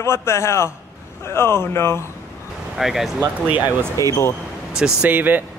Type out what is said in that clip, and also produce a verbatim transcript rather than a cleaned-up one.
What the hell? Oh no. All right guys, luckily I was able to save it.